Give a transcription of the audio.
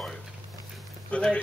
But